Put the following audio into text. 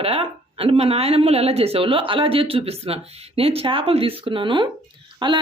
అంటే మా నాయనమ్మలు ఎలా చేసేవాళ్ళు అలా చేసి చూపిస్తున్నాను. నేను చేపలు తీసుకున్నాను. అలా.